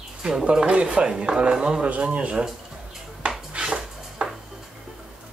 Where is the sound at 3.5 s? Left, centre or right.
Centre.